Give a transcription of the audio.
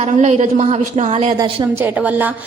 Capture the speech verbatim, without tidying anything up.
వారంలో ఈరోజు మహావిష్ణు ఆలయ దర్శనం చేయటం వల్ల.